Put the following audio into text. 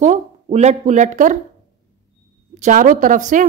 को उलट पुलट कर चारों तरफ से।